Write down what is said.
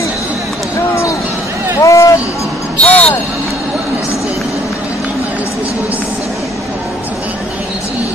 2, 1, time. Ormiston, Oklahoma. This is your second call to mat 19.